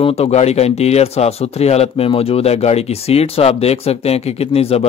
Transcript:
तो गाड़ी का इंटीरियर साफ सुथरी हालत में मौजूद है। गाड़ी की सीट्स आप देख सकते हैं कि कितनी ज़बरदस्त।